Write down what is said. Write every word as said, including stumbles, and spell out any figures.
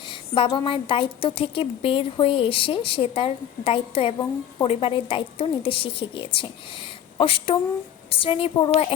বাবা মায়ের দায়িত্ব থেকে বের হয়ে এসে সে তার দায়িত্ব এবং পরিবারের দায়িত্ব নিতে শিখে গিয়েছে। অষ্টম শ্রেণী পড়ুয়া।